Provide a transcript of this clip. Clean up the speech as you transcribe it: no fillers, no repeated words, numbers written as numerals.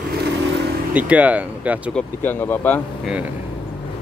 Tiga, udah cukup tiga nggak apa-apa. Ya.